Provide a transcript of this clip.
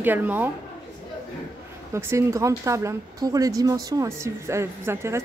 Également. Donc c'est une grande table, hein. Pour les dimensions, hein, si vous vous intéresse.